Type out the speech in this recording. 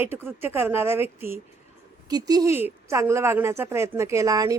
वाईट कृत्य करणारा व्यक्ती कितीही चांगलं वागण्याचा प्रयत्न केला आणि.